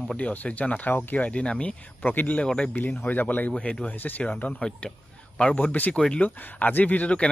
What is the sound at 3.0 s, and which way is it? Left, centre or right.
Speech, left.